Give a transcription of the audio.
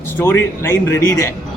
Story line ready ಇದೆ.